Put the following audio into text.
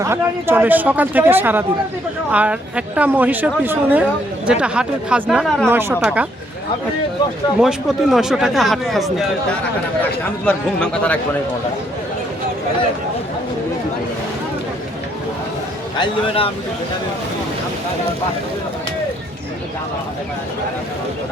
হাট চলে সকাল থেকে সারাদিন। আর একটা মহিষের পিছনে যেটা হাটের খাজনা 900 টাকা, মহিষ প্রতি 900 টাকা হাট খাজনা। আমি তোমার ঘুম ভাঙ কথা রাখবো না। কাল দেবে না আমি।